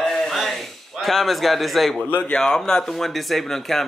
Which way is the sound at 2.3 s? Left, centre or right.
Centre.